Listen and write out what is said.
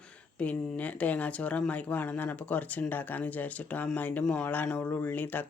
പിന്നെ തേങ്ങാച്ചോറ് അമ്മായിക്ക് വേണമെന്ന് പറഞ്ഞപ്പോൾ കുറച്ച് ഉണ്ടാക്കാമെന്ന് വിചാരിച്ചിട്ടോ. അമ്മായിന്റെ മോളാണ്, ഓൾ ഉള്ളി.